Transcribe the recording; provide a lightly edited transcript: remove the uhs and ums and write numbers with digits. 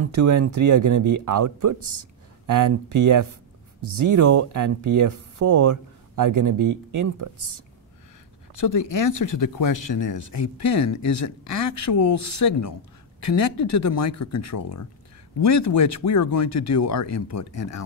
2 and 3 are going to be outputs, and PF0 and PF4 are going to be inputs. So the answer to the question is, a pin is an actual signal connected to the microcontroller with which we are going to do our input and output.